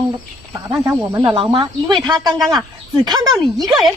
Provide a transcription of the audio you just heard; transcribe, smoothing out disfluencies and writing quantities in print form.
打扮成我们的老妈，因为她刚刚啊只看到你一个人。